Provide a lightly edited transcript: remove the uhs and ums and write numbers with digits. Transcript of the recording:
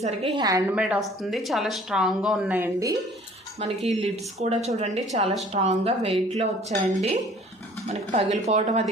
సరికి hand made వస్తుంది, చాలా స్ట్రాంగ్గా ఉన్నాయండి. మనకి లిడ్స్ కూడా చూడండి, చాలా స్ట్రాంగ్గా వెయిట్లో వచ్చాయండి. మనకి పగిలిపోవటం అది.